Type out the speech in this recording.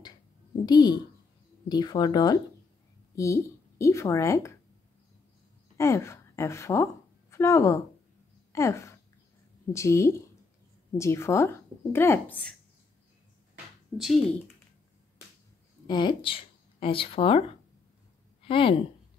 D, D for doll. E, E for egg. F, F for flower. F. G, G for grapes. G. H, H for hen.